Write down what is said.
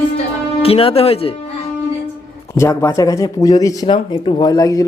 কিনাতে হয়েছে? যাক, বাচ্চা কাছে পুজো দিচ্ছিলাম, একটু ভয় লাগছিল।